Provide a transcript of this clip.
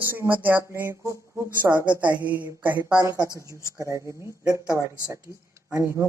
रसोईमध्ये आपले खूप खूप स्वागत आहे. काही पालकाचा ज्यूस करायला मी रक्तवाढीसाठी आणि हो.